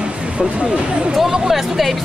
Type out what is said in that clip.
Continue. Tokomokoma na suka ya.